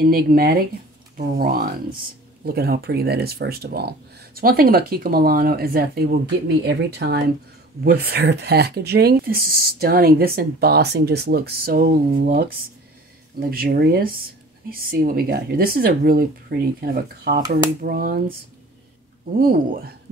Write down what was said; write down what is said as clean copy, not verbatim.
Enigmatic Bronze. Look at how pretty that is, first of all. So one thing about Kiko Milano is that they will get me every time with their packaging. This is stunning. This embossing just looks so luxurious. Let me see what we got here. This is a really pretty kind of a coppery bronze. Ooh,